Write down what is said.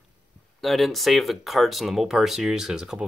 I didn't save the cards from the Mopar series because a couple